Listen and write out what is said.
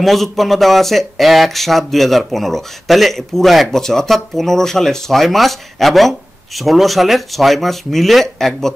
মজুত পণ্য দেওয়া আছে 1/7/2015, তাহলে পুরো এক বছর অর্থাৎ 15 সালের 6 মাস এবং 16 সালের 6 মাস মিলে এক